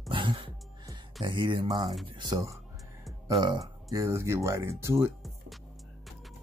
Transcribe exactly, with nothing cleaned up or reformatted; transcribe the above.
And he didn't mind. So, uh, yeah, let's get right into it.